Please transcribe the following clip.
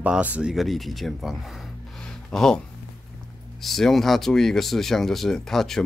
80一个立体见方。然后使用它注意一个事项，就是它全。